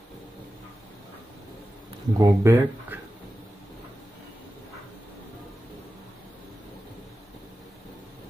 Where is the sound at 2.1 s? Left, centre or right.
Centre.